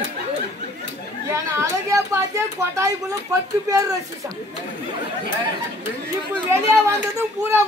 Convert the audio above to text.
என் அழகே பார்த்தே கொட்டாய்க்குள்ள 10 பேர் ரசிச்சான். இப்ப வெளியே வந்ததும் பூரா.